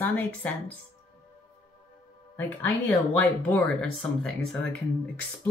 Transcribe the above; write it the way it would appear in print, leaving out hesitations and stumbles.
That make sense? Like, I need a whiteboard or something so I can explain.